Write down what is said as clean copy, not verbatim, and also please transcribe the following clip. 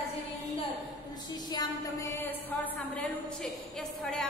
રાજ્યની અંદર તુલસીશ્યામ તમે સ્થળ સાંભળેલું જ છે, એ સ્થળે.